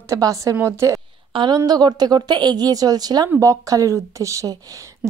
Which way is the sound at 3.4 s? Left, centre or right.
Right.